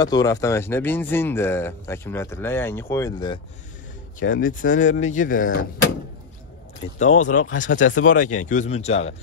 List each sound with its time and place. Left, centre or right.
0.0 s speech: centre
4.2 s speech: left
4.6 s speech: left
7.0 s speech: left
7.7 s speech: left
8.0 s speech: left